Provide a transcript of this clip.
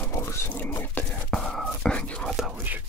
Волосы не мытые, а не хватало еще.